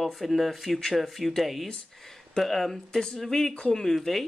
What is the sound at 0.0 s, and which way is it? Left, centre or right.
Speech, centre.